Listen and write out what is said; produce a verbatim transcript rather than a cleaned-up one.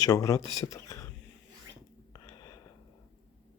Почав гратися так.